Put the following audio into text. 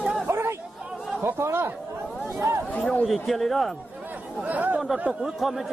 Khov kho na. Tsis yooj yim kiag li na. Tuaj nrog rau kuv ib qho me.